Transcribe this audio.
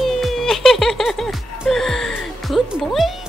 Good boy.